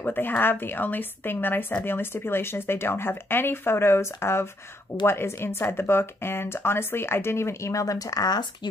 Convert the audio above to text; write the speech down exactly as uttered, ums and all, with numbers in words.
What they have, the only thing that I said, the only stipulation is they don't have any photos of what is inside the book. And honestly, I didn't even email them to ask. You